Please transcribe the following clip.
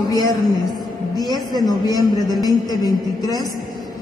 Viernes 10 de noviembre del 2023.